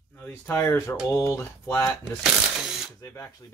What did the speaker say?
Now these tires are old, flat, and disgusting because they've actually